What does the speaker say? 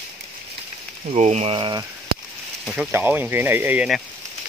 Nó guồng mà một số chỗ nhiều khi nó ì y anh em.